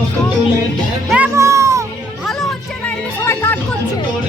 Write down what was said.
ভালো হচ্ছে না, এটা সবাই গার্ড করছে।